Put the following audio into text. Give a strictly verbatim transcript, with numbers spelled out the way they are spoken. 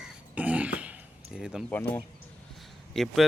ஏதோன்னு பண்ணுவோம். எப்போ.